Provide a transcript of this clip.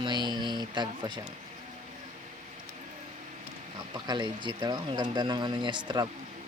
May tag pa siya. Napaka-legit, oh. Ang ganda ng ano niya, strap.